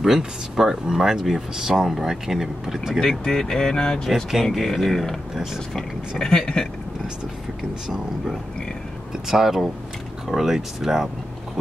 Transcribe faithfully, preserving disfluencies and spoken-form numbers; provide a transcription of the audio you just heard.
Brent Spark reminds me of a song, bro. I can't even put it together. Addicted and I just can't get yeah, enough. That's the fucking song. That's the freaking song, bro. Yeah. The title correlates to the album.